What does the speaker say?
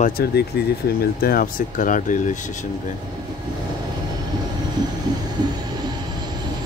Departure देख लीजिए, फिर मिलते हैं आपसे कराड़ रेलवे स्टेशन पे।